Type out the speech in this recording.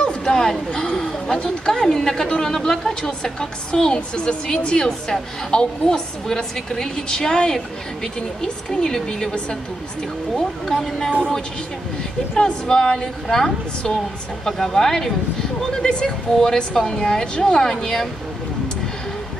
Вдаль. А тот камень, на который он облокачивался, как солнце засветился, а у кос выросли крылья чаек, ведь они искренне любили высоту. С тех пор каменное урочище и прозвали Храм Солнца. Поговаривают, он и до сих пор исполняет желания.